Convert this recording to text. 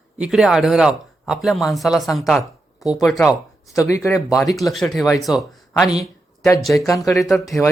इकडे आढळराव आपल्या माणसाला सांगतात, पोपटराव, सगळीकडे बारीक लक्ष ठेवायचं आणि त्या जयकांतकडे तर ठेवायचं.